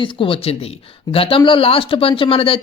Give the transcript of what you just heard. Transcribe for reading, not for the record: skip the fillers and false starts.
తీసుకువచ్చింది. గతంలో last punch మనదైతే.